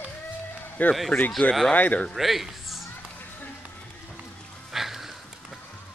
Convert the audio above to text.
You're a pretty good rider. Race.